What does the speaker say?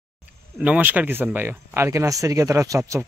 नमस्कार किसान भाइयों, RK nursery की तरफ से आप सबको।